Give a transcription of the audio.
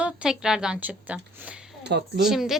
Tekrardan çıktı. Tatlı. Şimdi.